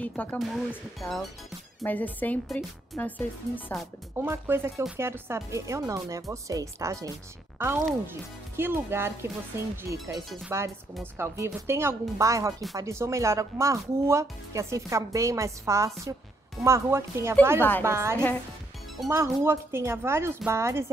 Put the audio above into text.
Toca música e tal. Mas é sempre na sexta e no sábado. Uma coisa que eu quero saber, eu não, né? Vocês, tá, gente? Aonde? Que lugar que você indica esses bares com música ao vivo? Tem algum bairro aqui em Paris, ou melhor, alguma rua, que assim fica bem mais fácil? Uma rua que tenha vários bares. Uma rua que tenha vários bares.